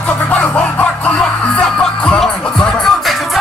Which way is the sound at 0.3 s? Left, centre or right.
Centre.